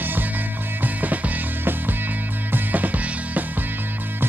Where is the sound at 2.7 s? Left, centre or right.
Right.